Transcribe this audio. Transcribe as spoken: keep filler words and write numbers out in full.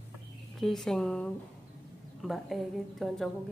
Iki sing mbake iki kancaku.